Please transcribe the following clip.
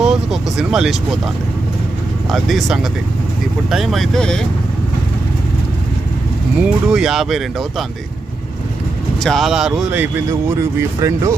రోజుకు ఒక సినిమా లేచిపోతుంది. అది సంగతి. ఇప్పుడు టైం అయితే 3:52 అవుతుంది. చాలా రోజులు అయిపోయింది ఊరు మీ ఫ్రెండు.